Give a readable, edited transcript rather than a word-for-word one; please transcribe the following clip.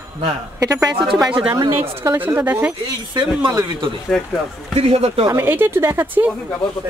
না। এটা প্রাইস হচ্ছে 22,000। আমরা নেক্সট কালেকশনটা দেখাই। এই সেম মালের ভিতরে 30,000 টাকা। আমি এইটা একটু দেখাচ্ছি।